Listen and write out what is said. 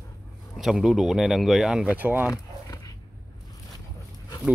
Trồng đu đủ này là người ăn và chó ăn. Đu.